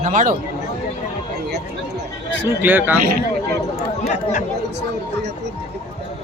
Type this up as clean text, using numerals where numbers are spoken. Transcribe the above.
ನಾ ಮಾಡು. ಸುಮ್ ಕ್ಲಿಯರ್ ಕಾಣ.